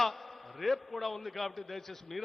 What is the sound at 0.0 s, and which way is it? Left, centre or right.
A man's voice, centre.